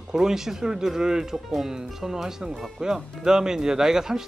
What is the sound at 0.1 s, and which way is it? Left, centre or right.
Speech, centre.